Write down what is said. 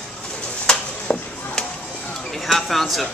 A half ounce of